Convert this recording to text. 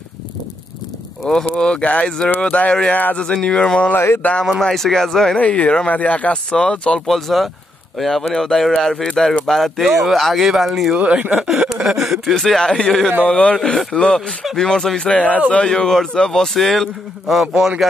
ओहो गाइजहरू, दाइहरू यहाँ आज चाहिँ न्यु इयर मनाउनलाई है दामनमा आइसकेको छ होइन। हेर माथि आकाश छ, चलपल छ। यहाँ पनि अब दाइहरू आएर फेरि दाइहरूको पाला त्यही हो, आगै बाल्ने हो होइन। त्यसै आयो यो नगर। ल विमर्श मिश्र यहाँ छ, यो गर्छ बसेल पनका।